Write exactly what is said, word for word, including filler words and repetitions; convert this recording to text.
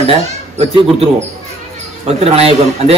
வச்சு கொடுத்துருவோம். பக்தர் விநாயகர் அந்த.